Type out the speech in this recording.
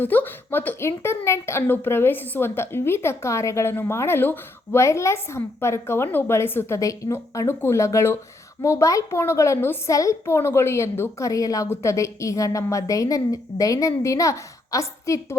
ಮತ್ತು ಇಂಟರ್ನೆಟ್ ಅನ್ನು ಪ್ರವೇಶಿಸುವಂಥ ವಿವಿಧ ಕಾರ್ಯಗಳನ್ನು ಮಾಡಲು ವೈರ್ಲೆಸ್ ಸಂಪರ್ಕವನ್ನು ಬಳಸುತ್ತದೆ. ಇನ್ನು ಅನುಕೂಲಗಳು: ಮೊಬೈಲ್ ಫೋನುಗಳನ್ನು ಸೆಲ್ ಫೋನುಗಳು ಎಂದು ಕರೆಯಲಾಗುತ್ತದೆ. ಈಗ ನಮ್ಮ ದೈನಂದಿನ ಅಸ್ತಿತ್ವ.